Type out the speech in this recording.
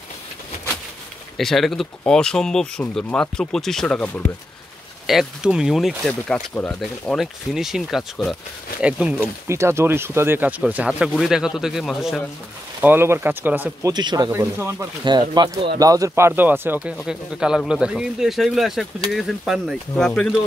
এই শাড়িটা কিন্তু অসম্ভব সুন্দর, মাত্র 2500 টাকা পড়বে। একদম ইউনিক টাইপের কাজ করা, দেখেন অনেক ফিনিশিং কাজ করা, একদম পিটা জরি সুতা দিয়ে কাজ করেছে। হাতটা ঘুরিয়ে দেখাতো দেখে মাসুদ সাহেব, অল ওভার কাজ করা আছে, 2500 টাকা পড়বে। হ্যাঁ, ব্লাউজের পার দেওয়া আছে। ওকে ওকে ওকে, কালারগুলো দেখো। কিন্তু এই শাড়িগুলো এসে খুঁজে গেছেন পান নাই, তো আপনি কিন্তু।